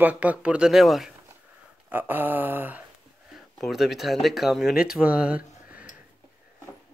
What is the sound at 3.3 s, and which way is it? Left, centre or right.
Speech, centre.